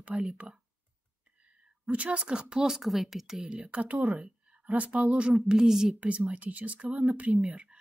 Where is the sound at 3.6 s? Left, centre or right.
Right.